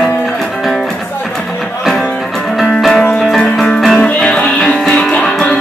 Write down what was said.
Well, you think I'm a